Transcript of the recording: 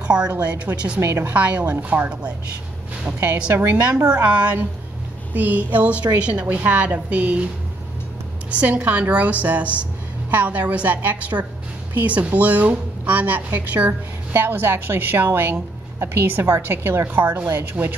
Cartilage, which is made of hyaline cartilage. Okay, so remember on the illustration that we had of the synchondrosis, how there was that extra piece of blue on that picture? That was actually showing a piece of articular cartilage, which